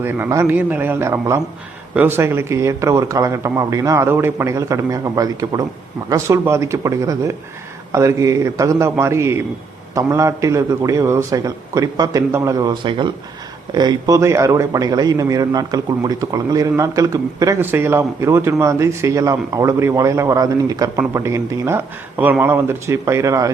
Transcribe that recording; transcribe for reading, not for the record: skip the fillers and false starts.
என்னென்னா, நீர்நிலைகள் நிரம்பலாம். விவசாயிகளுக்கு ஏற்ற ஒரு காலகட்டம் அப்படின்னா அறுவடை பணிகள் கடுமையாக பாதிக்கப்படும், மகசூல் பாதிக்கப்படுகிறது. அதற்கு தகுந்த மாதிரி தமிழ்நாட்டில் இருக்கக்கூடிய விவசாயிகள், குறிப்பாக தென் தமிழக விவசாயிகள், இப்போதைய அறுவடை பணிகளை இன்னும் 2 நாட்களுக்குள் முடித்துக் கொள்ளுங்கள். 2 நாட்களுக்கு பிறகு செய்யலாம், 29ஆம் தேதி செய்யலாம், அவ்வளோ பெரிய மழையெல்லாம் வராதுன்னு நீங்கள் கற்பனை பண்ணிக்கிட்டீங்கன்னா அப்புறம் மழை வந்துருச்சு, பயிரெல்லாம்.